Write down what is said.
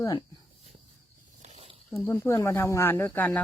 อนๆชวนเพื่อนๆมาทำงานด้วยกันนะ